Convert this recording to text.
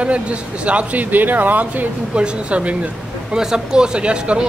जिस हिसाब से ये दे रहे हैं आराम से ये 2 पर्सन सर्विंग है। तो मैं सबको सजेस्ट करूँगा।